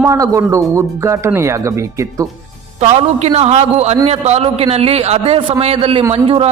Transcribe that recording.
ನಿರ್ಮಾಣಗೊಂಡು ಉದ್ಘಾಟನೆಯಾಗಬೇಕಿತ್ತು. ತಾಲೂಕಿನ ಹಾಗೂ ಅನ್ಯ ತಾಲೂಕಿನಲ್ಲಿ ಅದೇ ಸಮಯದಲ್ಲಿ ಮಂಜೂರಾದ.